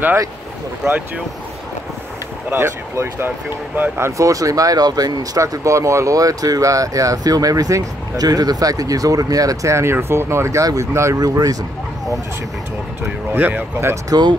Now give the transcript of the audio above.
Today. Not a great deal. I'd ask you please don't film me, mate. Unfortunately, mate, I've been instructed by my lawyer to film everything due to the fact that you've ordered me out of town here a fortnight ago with no real reason. I'm just simply talking to you right now. That's cool.